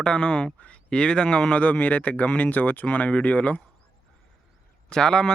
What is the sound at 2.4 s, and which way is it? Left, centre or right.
Speech, left.